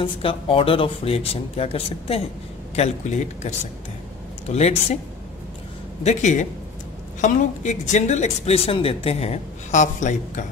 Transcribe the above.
का order of reaction क्या कर सकते हैं, कैलकुलेट कर सकते हैं। तो लेट से देखिए, हम लोग एक जनरल एक्सप्रेशन देते हैं हाफ लाइफ का।